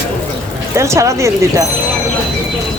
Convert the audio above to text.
তেল ছাড়া দিন দুইটা।